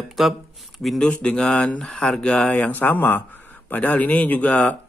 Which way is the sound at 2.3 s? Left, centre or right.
Centre.